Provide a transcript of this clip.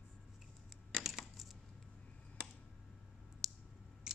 (no speech)